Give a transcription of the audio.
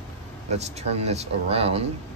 Let's turn this around.